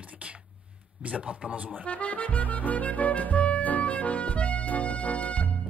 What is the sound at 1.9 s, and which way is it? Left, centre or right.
Music, left.